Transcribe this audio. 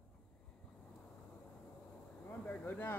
Come on, Bear, go down.